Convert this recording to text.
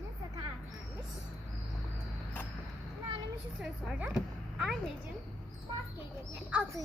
Sokağa atarmış. Şimdi anneme şu soru soracağım. Anneciğim, maskeyi atı.